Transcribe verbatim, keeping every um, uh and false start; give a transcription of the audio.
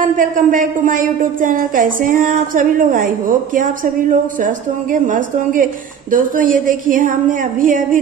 Welcome back to my YouTube channel. कैसे हैं आप सभी लोग? I hope कि आप सभी लोग स्वस्थ होंगे, मस्त होंगे। दोस्तों ये देखिए, हमने अभी अभी।